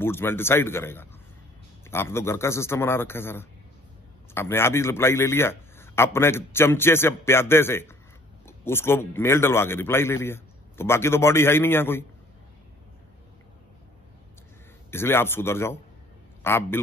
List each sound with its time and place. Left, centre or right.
0.0 s a man's voice: centre
14.9 s a man's voice: centre